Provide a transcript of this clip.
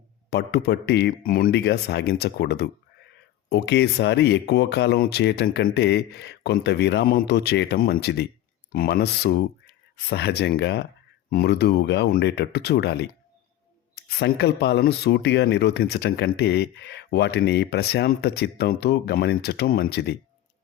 పట్టుపట్టి మొండిగా సాగించకూడదు. ఒకేసారి ఎక్కువ కాలం చేయటం కంటే కొంత విరామంతో చేయటం మంచిది. మనస్సు సహజంగా మృదువుగా ఉండేటట్టు చూడాలి. సంకల్పాలను సూటిగా నిరోధించటం కంటే వాటిని ప్రశాంత చిత్తంతో గమనించటం మంచిది.